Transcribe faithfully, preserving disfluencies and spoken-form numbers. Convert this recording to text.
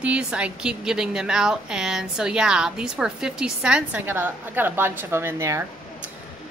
These, I keep giving them out, and so yeah, these were fifty cents. I got a, I got a bunch of them in there.